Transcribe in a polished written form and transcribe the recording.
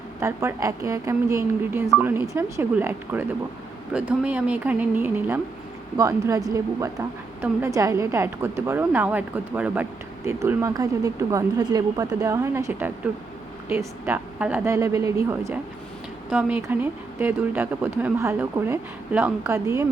তারপর একে একে আমি যে ইনগ্রিডিয়েন্টসগুলো নিয়েছিলাম সেগুলো অ্যাড করে দেবো। প্রথমেই আমি এখানে নিয়ে নিলাম গন্ধরাজ লেবু পাতা। তোমরা চাইলে এটা অ্যাড করতে পারো, নাও অ্যাড করতে পারো, বাট তেঁতুল মাখায় যদি একটু গন্ধরাজ লেবু পাতা দেওয়া হয় না, সেটা একটু টেস্টটা আলাদা লেভেলেরই হয়ে যায়। তো আমি এখানে তেঁতুলটাকে প্রথমে ভালো করে লঙ্কা দিয়ে।